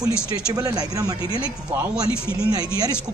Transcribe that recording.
Full stretchable है, Lycra material, एक वाव वाली फीलिंग आएगी यार इसको।